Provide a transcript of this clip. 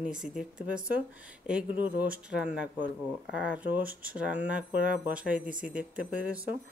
নিছি, দেখতে পাচ্ছ? এইগুলো রোস্ট রান্না করব। আর রোস্ট রান্না করা বসাই দিছি, দেখতে পেরেছো?